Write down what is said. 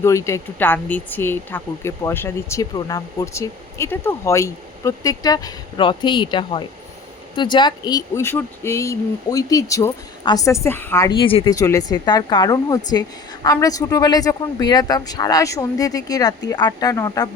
দড়িটা একটু টান দিচ্ছে, ঠাকুরকে পয়সা দিচ্ছে, প্রণাম করছে। এটা তো হয়ই, প্রত্যেকটা রথেই এটা হয়। তো যাক, এই ঐতিহ্য আস্তে আস্তে হারিয়ে যেতে চলেছে। তার কারণ হচ্ছে আমরা ছোটোবেলায় যখন বেরাতাম, সারা সন্ধে থেকে রাত্রি 8টা 9টা।